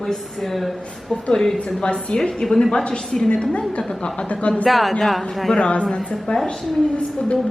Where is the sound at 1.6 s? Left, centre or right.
Left.